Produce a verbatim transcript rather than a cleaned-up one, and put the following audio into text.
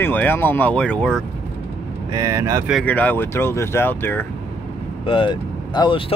Anyway, I'm on my way to work, and I figured I would throw this out there, but I was told.